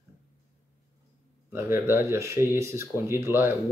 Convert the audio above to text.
Na verdade, achei esse escondido lá, é o